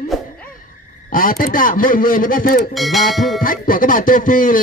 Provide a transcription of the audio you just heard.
Tất cả mỗi người một cái sự và thử thách của các bạn châu Phi.